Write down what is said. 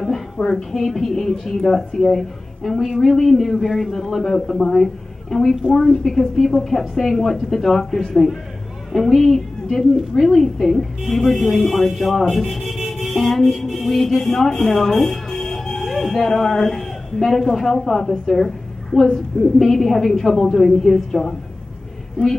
We're kphe.ca, and we really knew very little about the mine. And we formed because people kept saying, what do the doctors think? And we didn't really think we were doing our jobs. And we did not know that our medical health officer was maybe having trouble doing his job. We